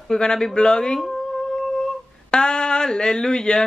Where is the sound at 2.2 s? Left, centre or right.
Left.